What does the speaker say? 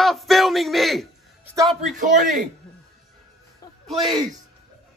Stop filming me! Stop recording! Please!